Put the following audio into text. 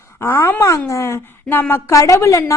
ஆமாங்க, நம்ம கடவுளை.